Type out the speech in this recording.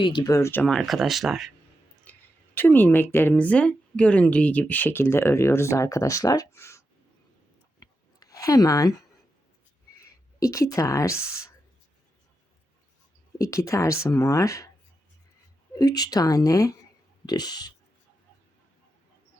Gibi öreceğim arkadaşlar. Tüm ilmeklerimizi göründüğü gibi şekilde örüyoruz arkadaşlar. Hemen iki ters, iki tersim var. 3 tane düz.